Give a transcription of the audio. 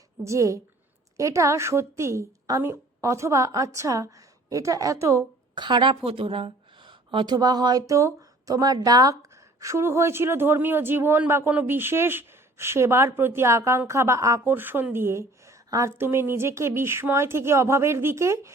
যে এটা সত্যিই আমি, অথবা আচ্ছা, এটা এত খারাপ হতো না। অথবা হয়তো তোমার ডাক শুরু হয়েছিল ধর্মীয় জীবন বা কোনো বিশেষ সেবার প্রতি আকাঙ্ক্ষা বা আকর্ষণ দিয়ে, আর তুমি নিজেকে বিস্ময় থেকে অভাবের দিকে।